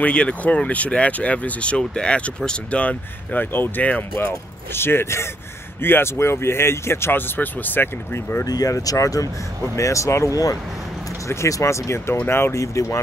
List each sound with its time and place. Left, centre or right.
0.0 s speech: left
4.3 s speech: left
8.5 s speech: left
9.8 s speech: left
12.3 s speech: left
12.5 s speech: left